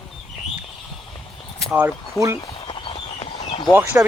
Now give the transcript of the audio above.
আর ফুল বক্সটা।